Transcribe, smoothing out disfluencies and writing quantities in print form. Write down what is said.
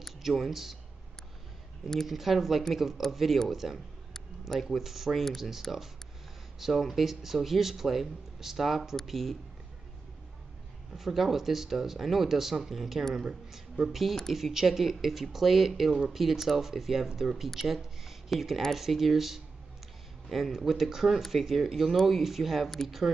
Joints, and you can kind of like make a video with them, like with frames and stuff. So here's play, stop, repeat. I forgot what this does. I know it does something, I can't remember. Repeat, if you check it, if you play it, it'll repeat itself if you have the repeat checked. Here you can add figures, and with the current figure, you'll know if you have the current.